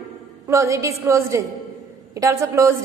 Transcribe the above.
Close, it is closed. It also closed.